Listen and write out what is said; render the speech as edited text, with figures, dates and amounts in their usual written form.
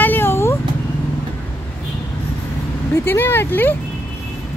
आली हो, भीती नाही वाटली?